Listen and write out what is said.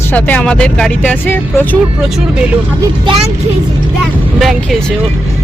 সাথে আমাদের গাড়িতে আছে প্রচুর প্রচুর বেলুন। আমি ব্যাংক খেয়েছি, ব্যাংক। ব্যাংক খেয়েছে ও।